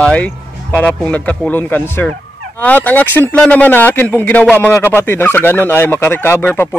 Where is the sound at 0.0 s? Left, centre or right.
Centre.